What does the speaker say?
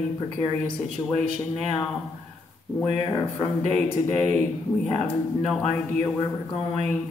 Precarious situation now where from day to day we have no idea where we're going.